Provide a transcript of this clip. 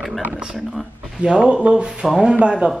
Recommend this or not. Yo, little phone by the